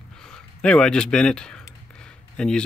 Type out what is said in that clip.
Anyway, I just bend it and use